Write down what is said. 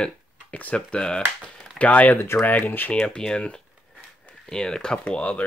Except Gaia the Dragon Champion and a couple other.